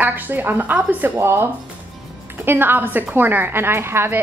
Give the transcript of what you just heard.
Actually on the opposite wall, in the opposite corner, and I have it